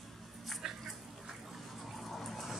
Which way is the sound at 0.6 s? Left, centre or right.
Centre.